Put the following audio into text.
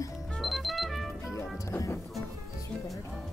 Pee all the time. Super hard.